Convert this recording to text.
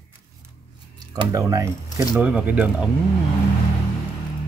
Còn đầu này kết nối vào cái đường ống.